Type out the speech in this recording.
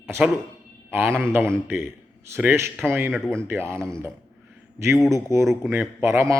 అసలు ఆనందం అంటే శ్రేష్టమైనటువంటి ఆనందం, జీవుడు కోరుకునే పరమ.